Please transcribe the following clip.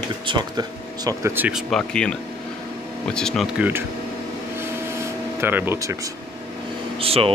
To chuck the chips back in, which is not good. Terrible chips. So.